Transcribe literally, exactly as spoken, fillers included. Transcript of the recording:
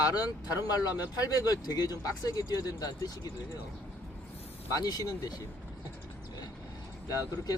말은 다른 말로 하면 팔백을 되게 좀 빡세게 뛰어야 된다는 뜻이기도 해요. 많이 쉬는 대신. 자, 그렇게.